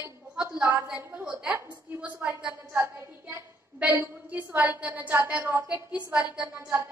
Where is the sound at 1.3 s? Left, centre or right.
Centre.